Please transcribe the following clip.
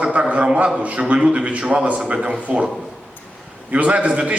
Так громаду, щоб люди відчували себе комфортно. І ви знаєте, з